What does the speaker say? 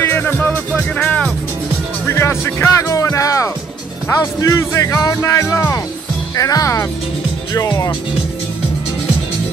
In the motherfucking house. We got Chicago in the house. House music all night long. And I'm your.